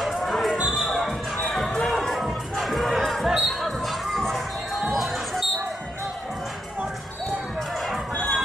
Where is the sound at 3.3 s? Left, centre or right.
Centre.